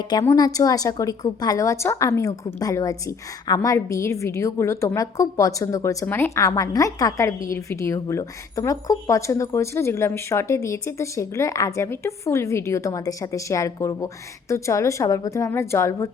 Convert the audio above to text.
কেমন আছো? আশা করি খুব ভালো আছো। আমিও খুব ভালো আছি। আমার বিয়ের ভিডিওগুলো তোমরা খুব পছন্দ করেছো, মানে আমার নয়, কাকার বিয়ের ভিডিওগুলো তোমরা খুব পছন্দ করেছিলো, যেগুলো আমি শর্টে দিয়েছি। তো সেগুলোর আজ আমি একটু ফুল ভিডিও তোমাদের সাথে শেয়ার করব। তো চলো, সবার প্রথমে আমরা জল।